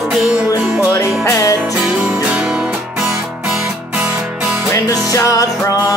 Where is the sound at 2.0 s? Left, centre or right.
Centre.